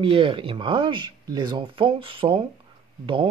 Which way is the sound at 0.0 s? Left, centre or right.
Right.